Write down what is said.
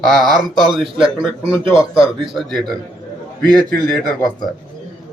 ఆ ఆర్నిథాలజిస్టులు ఎక్కడెక్కడి నుంచో వస్తారు రీసెర్చ్ చేయడానికి, పిహెచ్డీలు చేయడానికి వస్తారు.